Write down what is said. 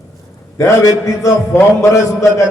त्या व्यक्तीचा फॉर्म भरायला सुद्धा त्या.